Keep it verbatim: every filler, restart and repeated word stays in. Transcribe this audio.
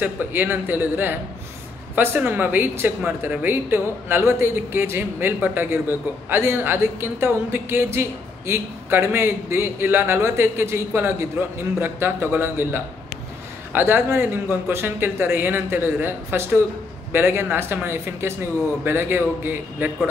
Step ಏನಂತ ಹೇಳಿದ್ರೆ, first ನಮ್ಮ ವೆಯ್ಟ್ ಚೆಕ್ ಮಾಡ್ತಾರೆ. ವೆಯ್ಟು ನಲ್ವತ್ತೈದು ಕೆ ಜಿ ಮೇಲ್ಪಟ್ಟಾಗಿರಬೇಕು. ಅದೇನು ಅದಕ್ಕಿಂತ ಒಂದು ಕೆ ಜಿ ಈ ಕಡಿಮೆ ಇದ್ದು ಇಲ್ಲ ನಲ್ವತ್ತೈದು K G equal ಆಗಿದ್ದರು ನಿಮ್ಮ ರಕ್ತ ತಗೊಳಂಗಿಲ್ಲ. ಅದಾದಮೇಲೆ ನಿಮ್ಗೊಂದು ಕ್ವಶನ್ ಕೇಳ್ತಾರೆ, ಏನಂತ ಹೇಳಿದ್ರೆ, ಫಸ್ಟು ಬೆಳಗ್ಗೆ ನಾಷ್ಟ ಮಾಡಿ, if in case ನೀವು ಬೆಳಗ್ಗೆ ಹೋಗಿ ಬ್ಲಡ್ ಕೊಡೋ.